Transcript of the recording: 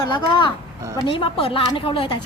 แล้วก็วันนี้มาเปิดร้านให้เขาเลยแต่